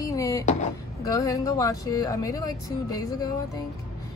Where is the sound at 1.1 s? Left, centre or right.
Centre.